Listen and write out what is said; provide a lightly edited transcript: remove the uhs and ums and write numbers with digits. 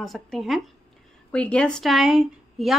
सकते हैं। कोई गेस्ट आए या।